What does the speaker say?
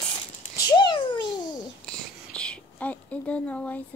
Chewy. I don't know why it's.